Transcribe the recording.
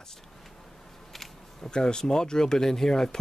I've got a small drill bit in here. I put